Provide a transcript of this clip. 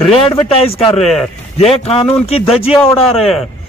रीएडवर्टाइज कर रहे हैं, ये कानून की धज्जियां उड़ा रहे हैं।